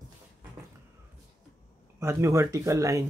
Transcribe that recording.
बाद में vertical line.